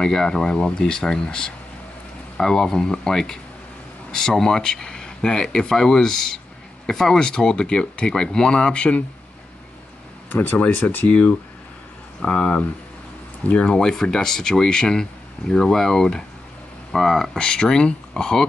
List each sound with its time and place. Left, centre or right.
0.0 s speech: centre
10.3 s speech: left
11.1 s speech: left
13.7 s speech: centre
17.3 s speech: centre